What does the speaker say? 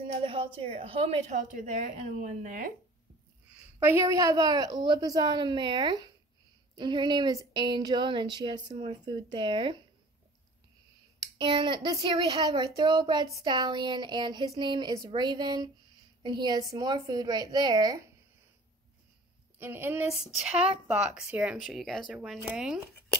Another halter, a homemade halter there, and one there. Right here we have our Lipizzaner mare, and her name is Angel, and then she has some more food there. And this here we have our thoroughbred stallion, and his name is Raven, and he has some more food right there. And in this tack box here, I'm sure you guys are wondering,